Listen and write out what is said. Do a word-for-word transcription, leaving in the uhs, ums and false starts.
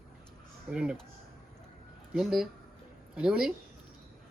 ഉണ്ട്, അടിപൊളി.